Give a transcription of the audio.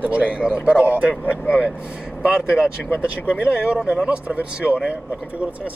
Volendo, però vabbè, parte da 55.000 euro. Nella nostra versione, la configurazione.